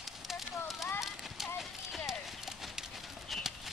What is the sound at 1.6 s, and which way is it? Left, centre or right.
Horse, centre.